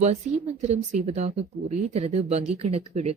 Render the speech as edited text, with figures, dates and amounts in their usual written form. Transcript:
வசிய மந்திரம் செய்வதாக கூறி தனது வங்கிக் கணக்குகளுக்கு